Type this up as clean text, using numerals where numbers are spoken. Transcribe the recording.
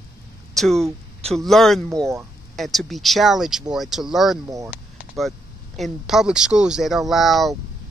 To learn more and to be challenged more and to learn more. But in public schools, they don't allow.